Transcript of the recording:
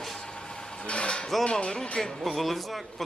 Заламали руки, повели в ЗАГС.